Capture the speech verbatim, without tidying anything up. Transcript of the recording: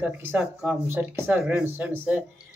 का किसा काम सै, किसा रहन सहन सै।